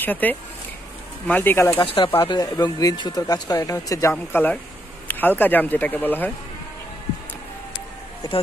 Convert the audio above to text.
সাথে multi colour কাজ করা, পার্পল এবং গ্রিন সুতোর কাজ করা। এটা হচ্ছে জাম কালার, হালকা জাম যেটাকে বলা হয়। এটা।